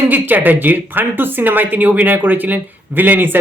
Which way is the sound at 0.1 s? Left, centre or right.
Right.